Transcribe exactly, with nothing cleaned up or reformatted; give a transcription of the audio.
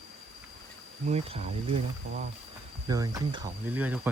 เมื่อยขาเรื่อยๆนะเพราะว่า เดินขึ้นเขาเรื่อยๆทุกคน